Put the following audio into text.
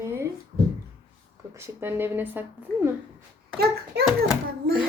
Kokuşukların evine sakladın mı? Yok yok yok.